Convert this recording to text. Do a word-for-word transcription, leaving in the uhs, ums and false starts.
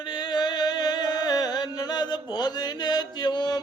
નણદ ભોજને ચેવો.